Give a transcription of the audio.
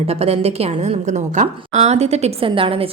അപ്പോൾ അതെന്തൊക്കെയാണെന്ന് നമുക്ക് നോക്കാം. ആദ്യത്തെ ടിപ്സ് എന്താണെന്ന് വെച്ചാൽ